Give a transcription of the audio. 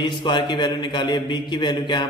Square की value निकालिए, B की वैल्यू क्या है?